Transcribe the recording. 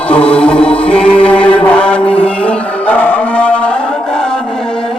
তোর মুখের বাণী আমার কানে।